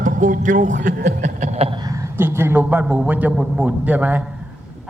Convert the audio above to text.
กูจรุก จริงๆลมบ้านหมูมันจะหมุนๆใช่ไหม